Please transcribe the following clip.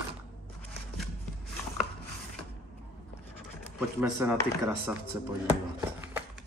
Pojďme se na ty krasavce podívat.